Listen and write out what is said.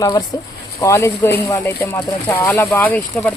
Flowers. College going వాళ్ళైతే మాత్రం చాలా బాగా ఇష్టపడతారు.